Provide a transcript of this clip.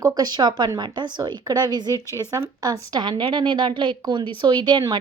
ఇంకొక షాప్ అనమాట. సో ఇక్కడ విజిట్ చేసాం. స్టాండర్డ్ అనే దాంట్లో ఎక్కువ ఉంది. సో ఇదే అనమాట.